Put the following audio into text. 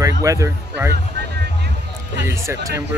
Great weather, right? It is September.